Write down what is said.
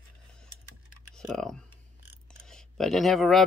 So, if I didn't have a Rob